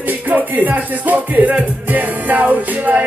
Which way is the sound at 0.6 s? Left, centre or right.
Right.